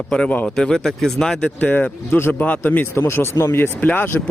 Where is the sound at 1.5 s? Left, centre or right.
Left.